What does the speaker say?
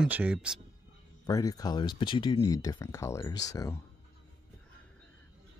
Shapes, variety of colors, but you do need different colors, so.